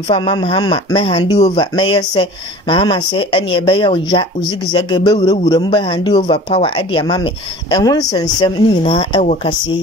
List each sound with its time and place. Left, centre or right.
0.1 s a man's voice: left